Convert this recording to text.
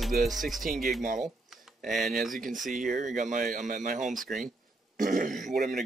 The 16 gig model, and as you can see here, I'm at my home screen. What I'm going to